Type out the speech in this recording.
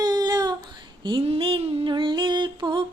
ഇന്നെന്നുള്ളിൽ.